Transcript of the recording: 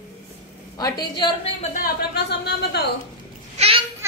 What is your name? बताओ, अपना अपना सब नाम बताओ।